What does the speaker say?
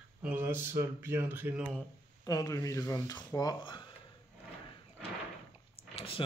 Dans un sol bien drainant en 2023. C'est